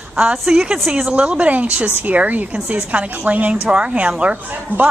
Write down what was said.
So you can see he's a little bit anxious here. You can see he's kind of clinging to our handler.